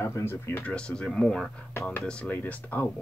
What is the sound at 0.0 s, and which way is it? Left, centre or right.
Speech, left.